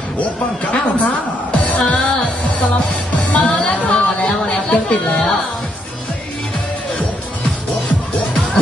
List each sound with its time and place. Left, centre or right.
0.7 s a woman's voice: left
1.6 s music: left
3.2 s music: left
3.4 s music: left
3.8 s chatter: left
4.7 s chatter: left